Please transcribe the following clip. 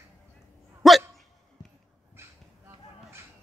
Ouais.